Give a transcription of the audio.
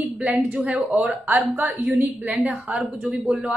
Blend जो है और हर्ब का यूनिक ब्लेंड है, हर्ब जो भी बोल लो।